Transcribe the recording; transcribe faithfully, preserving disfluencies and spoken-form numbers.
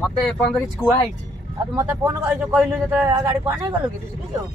ମତେ ଏପର୍ଯ୍ୟନ୍ତ କିଛି କୁହା ହେଇଛି? ଆଉ ତୁ ମତେ ଫୋନ ଯୋଉ କହିଲୁ ଯେତେବେଳେ, ଗାଡି କୁଆ ନେଇ ଗଲୁ କି? ତୁ ଶିଖିଛୁ?